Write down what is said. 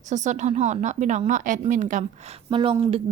สดๆ ร้อนๆ เนาะพี่น้องเนาะ แอดมินก็มาลงดึก